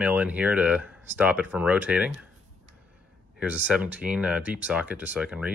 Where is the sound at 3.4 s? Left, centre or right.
Centre.